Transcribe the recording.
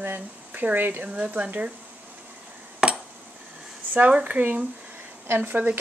Then pureed in the blender. Sour cream, and for the